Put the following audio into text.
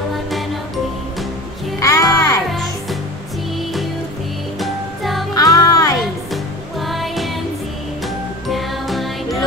H I.